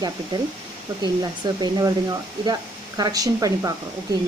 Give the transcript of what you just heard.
Capital, ஓகேங்களா? So இப்போ என்ன வருதுங்க? இதை கரெக்ஷன் பண்ணி பார்க்குறோம், ஓகேங்களா?